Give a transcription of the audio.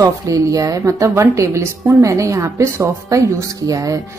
सौंफ ले लिया है, मतलब 1 टेबल स्पून मैंने यहाँ पे सौंफ का यूज किया है।